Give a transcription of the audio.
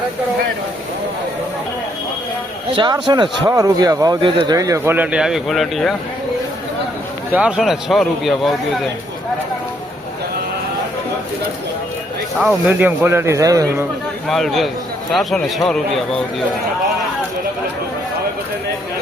406 રૂપિયા ભાવ થયો છે. જોઈ લો ક્વોલિટી, આવી ક્વોલિટી છે. 406 રૂપિયા ભાવ થયો છે. આવ મીડિયમ ક્વોલિટી સાહેબ માલ છે. 406 રૂપિયા ભાવ થયો.